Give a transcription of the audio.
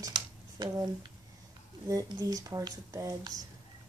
Fill in these parts with beds.